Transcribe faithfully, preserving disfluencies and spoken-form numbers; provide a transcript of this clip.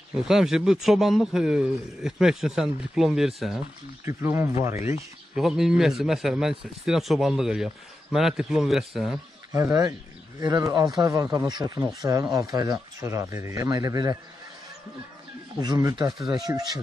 Yox, həmişə bu çobanlıq e, etmək üçün sən diplom verirsən? Diplomum var iş. Yox, ümumiyyətlə, məsələn, mən istəyirəm çobanlıq eləyəm. Mənə diplom verəsən? Hələ elə bir altı ay bankamda şotunu oxusan, altı aydan sonra verəcəm. Elə belə uzun müddətli də ki, üç il.